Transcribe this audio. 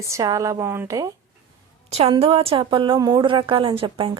చాలా బాగుంటాయి. చందువా చేపల్లో 3 రకాలని చెప్పాం.